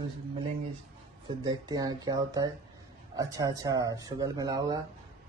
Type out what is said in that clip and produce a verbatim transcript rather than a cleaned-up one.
मिलेंगे, फिर देखते हैं क्या होता है। अच्छा अच्छा शुगल मिला होगा।